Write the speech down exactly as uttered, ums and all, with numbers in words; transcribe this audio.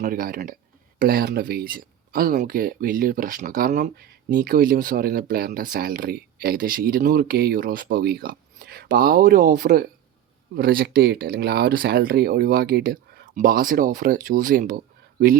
ഒരു കാര്യമുണ്ട്, പ്ലെയറിന്റെ വേജ്. അത് നമുക്ക് വലിയൊരു പ്രശ്നമാണ്. കാരണം നീക്കോ വില്യംസ് പറയുന്ന പ്ലെയറിന്റെ സാലറി ഏകദേശം ഇരുന്നൂറ് K euros per വീക്കാണ്. അപ്പോൾ ആ ഒരു ഓഫർ റിജക്റ്റ് ചെയ്തിട്ട് അല്ലെങ്കിൽ ആ ഒരു സാലറി ഒഴിവാക്കിയിട്ട് ബാഴ്സയുടെ ഓഫർ ചൂസ് ചെയ്യുമ്പോൾ വലിയ.